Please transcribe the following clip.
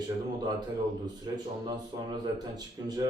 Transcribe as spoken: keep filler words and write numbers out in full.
Yaşadım. O da atel olduğu süreç. Ondan sonra zaten çıkınca.